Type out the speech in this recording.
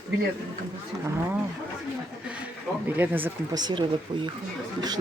Билет не компенсируют. Ага. Білет не закомпасірували, поїхали. Пішли.